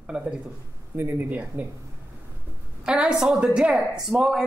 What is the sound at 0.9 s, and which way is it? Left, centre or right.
Speech, right.